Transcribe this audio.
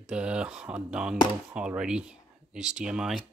The dongle already, HDMI.